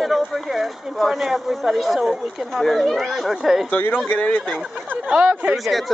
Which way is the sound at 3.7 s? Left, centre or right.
Left.